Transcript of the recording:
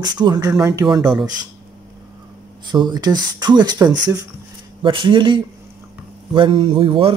$291. So it is too expensive, but really when we work